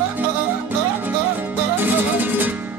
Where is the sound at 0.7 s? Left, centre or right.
Right.